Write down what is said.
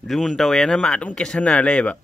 ꯂꯨꯅ ꯇꯧꯋꯦꯅ ꯃꯥ ꯑꯗꯨꯝ ꯀꯦꯁꯟꯅꯔ ꯂꯩꯌꯦꯕ꯫